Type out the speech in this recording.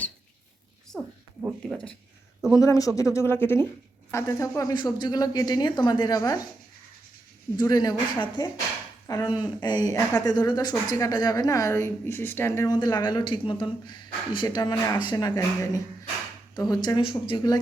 ভর্তি বাজার। তো বন্ধুরা, আমি সবজি টবজিগুলো কেটে নিই, হাতে থাকো, আমি সবজিগুলো কেটে নিয়ে তোমাদের আবার জুড়ে নেব সাথে, কারণ এই এক হাতে ধরে তো সবজি কাটা যাবে না, আর ওই স্ট্যান্ডের মধ্যে লাগালেও ঠিক মতন সেটা মানে আসে না কেন জানি। তো হচ্ছে আমি সবজিগুলো।